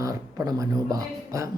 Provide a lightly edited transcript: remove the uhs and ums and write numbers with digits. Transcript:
അർപ്പണ.